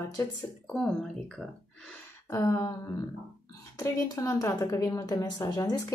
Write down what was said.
Cum adică? Trec dintr-una într-alta, că vin multe mesaje. Am zis că